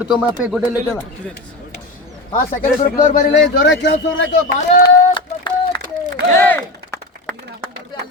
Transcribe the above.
ತೊಂಬಪ್ಪಿ ಗುಡ್ಡಲ್ಲಿ. ಆ ಸೆಕೆಂಡ್ ಗ್ರೂಪ್ದವ್ರು ಬರೀಲಿ, ಜೋರ ಕ್ಲಾಸ್ ಬರ್ಬೇಕು. ಭಾರತ್ ಮಾತಾ ಕಿ.